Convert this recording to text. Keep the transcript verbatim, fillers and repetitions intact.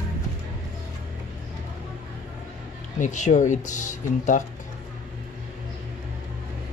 Make sure it's intact.